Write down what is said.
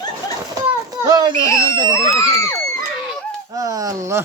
এই দেখেন, এই দেখেন, দেখেন, দেখেন। আল্লাহ।